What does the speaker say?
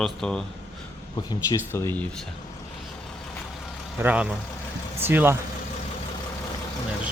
Просто похімчистили її і все. Рама ціла. Не.